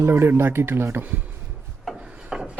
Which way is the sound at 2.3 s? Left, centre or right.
Centre.